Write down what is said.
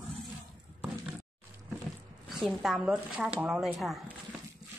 ชิมตามรสชาติของเราเลยค่ะ